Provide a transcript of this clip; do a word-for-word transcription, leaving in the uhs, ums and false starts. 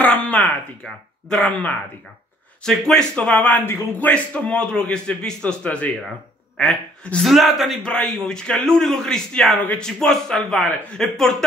Drammatica, drammatica. Se questo va avanti con questo modulo che si è visto stasera, eh? Zlatan Ibrahimovic, che è l'unico cristiano che ci può salvare e portare